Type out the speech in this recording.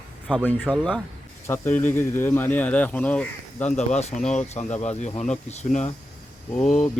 ফাইবো ইনশাল্লাহ। ছাত্রলীগ মানে এরা হনো ধান্দাবাজ, হনো চান্দাবাজি, হনো কিছু না। ও।